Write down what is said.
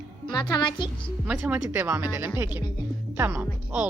Matematik. Matematik devam edelim. Peki. Tamam. Oldu.